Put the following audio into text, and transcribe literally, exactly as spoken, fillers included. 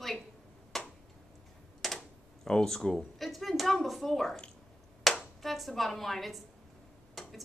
Like, Old school. It's been done before. That's the bottom line. It's, it's